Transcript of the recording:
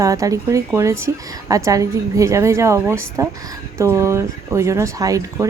তাড়াতাড়ি করেই করেছি, আর চারিদিক ভেজা ভেজা অবস্থা, তো ওই জন্য সাইড করে।